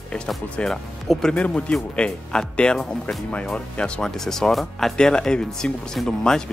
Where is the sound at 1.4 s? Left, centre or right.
Left.